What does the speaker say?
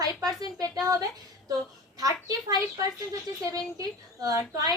5% পেতে হবে। তো 35% হচ্ছে 70।